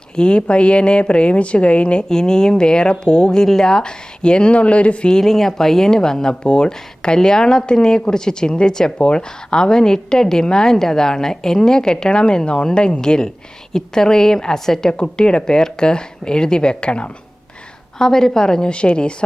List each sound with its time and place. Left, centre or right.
0.2 s speech: left
2.0 s speech: centre; by 5.1 s left
5.2 s a woman's voice: centre; by 17.1 s left
17.9 s a woman's voice: centre
18.7 s speech: left